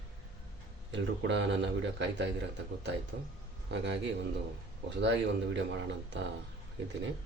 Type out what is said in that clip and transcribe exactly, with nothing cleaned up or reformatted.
ಎಲ್ಲರೂ ಕೂಡ ನನ್ನ ವಿಡಿಯೋ ಕಾಯ್ತಾ ಇದ್ದೀರ ಅಂತ ಗೊತ್ತಾಯಿತು. ಹಾಗಾಗಿ ಒಂದು ಹೊಸದಾಗಿ ಒಂದು ವಿಡಿಯೋ ಮಾಡೋಣ ಅಂತ ಇದ್ದೀನಿ.